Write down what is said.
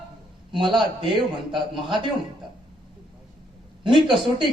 मला देव म्हणतात, महादेव म्हणतात. मी कसोटी.